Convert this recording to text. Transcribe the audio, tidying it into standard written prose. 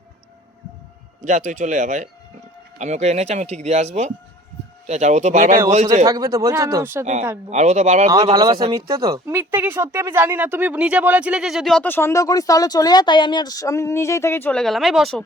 যা তুই চলে যা ভাই, আমি ওকে এনেছি, আমি ঠিক দিয়ে আসবো, ঠিক আছে? আর ও তো বারবার মেয়েটা ওর সাথে বলছে। থাকবে তো বলছো তো? হ্যাঁ, আমি ওর সাথেই থাকবো। আর ও তো বারবার বলছে আমার ভালোবাসা মিথ্যে তো? মিথ্যে কি সত্যি আমি জানি না, তুমি নিজে বলেছিলে যে যদি অত সন্দেহ করিস তাহলে চলে যা, তাই আমি নিজেই থেকে চলে গেলাম। এই বসো।